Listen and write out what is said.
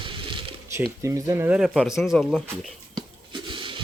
Çektiğimizde neler yaparsınız Allah bilir.